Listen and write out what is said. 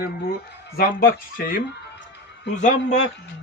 Bu zambak çiçeğim. Bu zambak.